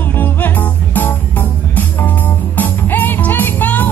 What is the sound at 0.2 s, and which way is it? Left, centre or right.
Music, left.